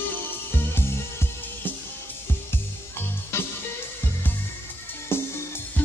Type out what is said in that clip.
(no speech)